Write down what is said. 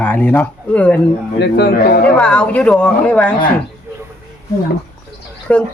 หาลีเนาะ เออ ได้เครื่องตัว เลยว่าเอาอยู่ดอก เลยว่าจั่งซี้ เครื่อง